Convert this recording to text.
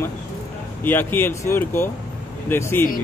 Y aquí el surco de Silvio.